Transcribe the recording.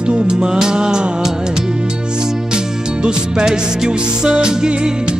Mais dos pés que o sangue.